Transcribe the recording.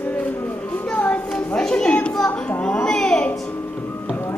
Да, це Бачите? Так. Меч.